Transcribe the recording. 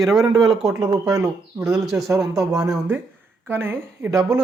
22,000 కోట్ల రూపాయలు విడుదల చేశారు, అంతా బాగానే ఉంది. కానీ ఈ డబ్బులు